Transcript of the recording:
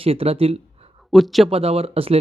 क्षेत्रातील उच्च पदावर असलेल्या.